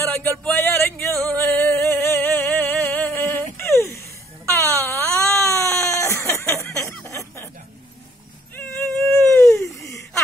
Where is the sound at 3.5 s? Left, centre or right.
Left.